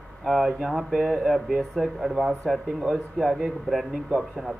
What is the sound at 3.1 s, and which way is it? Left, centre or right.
Speech, centre.